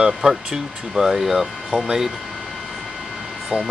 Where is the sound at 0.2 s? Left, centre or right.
Right.